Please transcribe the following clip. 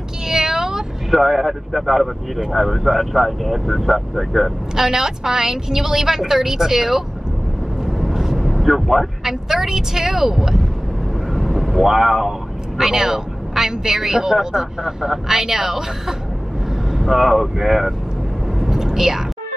You. Sorry, I had to step out of a meeting. I was trying to answer as fast as I could. Oh, no, it's fine. Can you believe I'm 32? You're what? I'm 32. Wow. You're I know. Old. I'm very old. I know. Oh, man. Yeah.